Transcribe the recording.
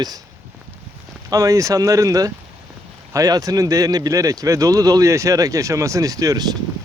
Ama insanların da hayatının değerini bilerek ve dolu dolu yaşayarak yaşamasını istiyoruz.